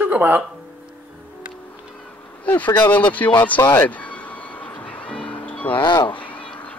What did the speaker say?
She'll go out. I forgot I left you outside. Wow.